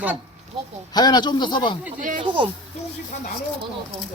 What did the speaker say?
하연아, 좀 더 써봐. 소금. 조금씩 다 나눠.